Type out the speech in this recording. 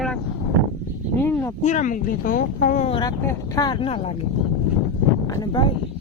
થોડાક નીંદમાં પૂરા મૂકી દીધો, હવે રાતે ઠાર ના લાગે. અને ભાઈ.